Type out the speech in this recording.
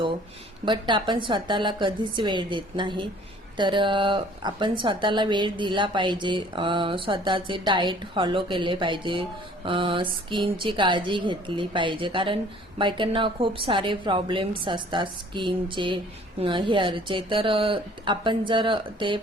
But आपण स्वतःला कधीच वेळ देत नाही. तर आपण स्वतःला वेळ दिला पाहिजे, स्वतःचे डाएट फॉलो केले पाहिजे, स्किनची काळजी घेतली पाहिजे, कारण बायकांना खूप सारे प्रॉब्लेम्स असतात स्किनचे, हेअरचे. तर आपण जर ते